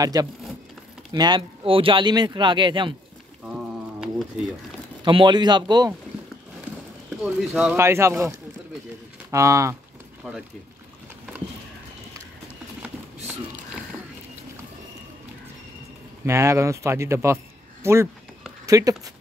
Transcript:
जब मैं वो जाली में करा गए थे हम। हाँ, वो थे यार। हम मौलवी साहब को, मौलवी साहब, कारी साहब को उधर भेजे थे। हाँ। फड़क के। मैं कहूँ उस्ताद जी डब्बा फुल फिट।